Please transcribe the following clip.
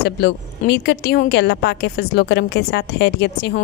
सब लोग? उम्मीद करती हूँ कि अल्लाह पाक के फ़ज़ल करम के साथ खैरियत से होंगे।